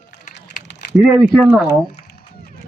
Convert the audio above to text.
ఇదే విషయంలో.